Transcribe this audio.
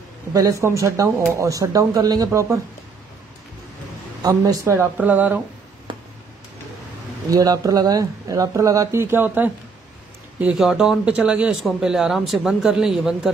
तो पहले इसको हम शट डाउन कर लेंगे प्रॉपर। अब मैं इस पर अडाप्टर लगा रहा हूँ, ये अडाप्टर लगाए। अडाप्टर लगाती ही क्या होता है, ये देखिए ऑटो ऑन पे चला गया। इसको हम पहले आराम से बंद कर लें, ये बंद कर।